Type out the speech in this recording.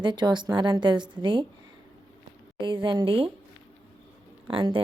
చూస్తున్నారని తెలుస్తుంది. ప్లీజ్ అండి, అంతే.